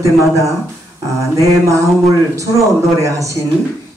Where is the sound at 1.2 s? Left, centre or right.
Right.